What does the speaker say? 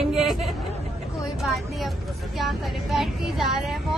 कोई बात नहीं, अब क्या करें, बैठ के ही जा रहे हैं।